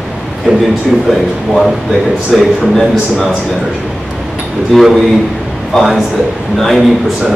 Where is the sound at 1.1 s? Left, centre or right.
Centre.